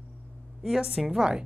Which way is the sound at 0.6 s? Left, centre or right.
Centre.